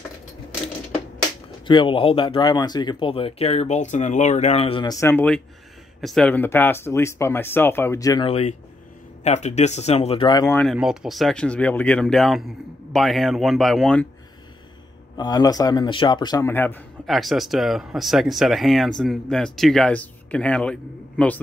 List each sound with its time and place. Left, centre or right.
1.7 s speech: centre
15.1 s speech: centre